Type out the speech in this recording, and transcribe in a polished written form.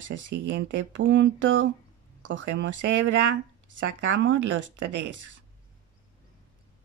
El siguiente punto, cogemos hebra, sacamos los tres.